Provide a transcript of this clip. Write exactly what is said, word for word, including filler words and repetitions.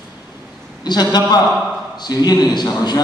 Esa etapa se viene desarrollando.